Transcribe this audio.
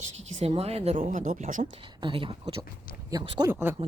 Скільки займає дорога до пляжу? Я ускорю, але в мене.